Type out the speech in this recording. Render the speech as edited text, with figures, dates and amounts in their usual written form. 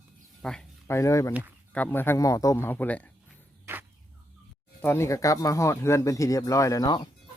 ไป ไปเลยบัดนี้ กลับเมือทางหม้อต้มเฮาພຸ້ນแหละ ตอนนี้ก็กลับมาฮอดเฮือนเป็นที่เรียบร้อยแล้วเนาะ.